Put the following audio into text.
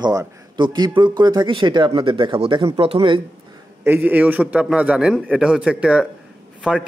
হওয়ার। তো কি প্রয়োগ করে থাকি সেটা আপনাদের দেখাবো। দেখেন, প্রথমে এই যে এই ওষুধটা আপনারা জানেন, এটা হচ্ছে একটা।